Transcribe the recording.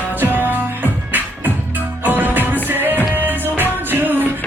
All I wanna say is I want you.